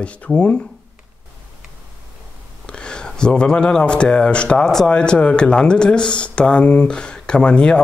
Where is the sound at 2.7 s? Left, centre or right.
Centre.